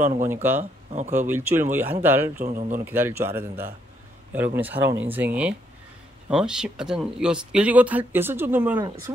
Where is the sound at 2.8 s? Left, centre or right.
Centre.